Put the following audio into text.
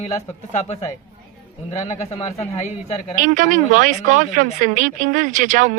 इलाज फक्त सापच आहे. उंदरांना कसं मारसान हाही विचार करा. Incoming voice call from Sandeep Ingal Jijau.